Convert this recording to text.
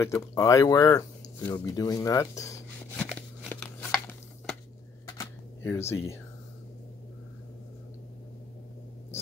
Protective eyewear, we'll be doing that. Here's the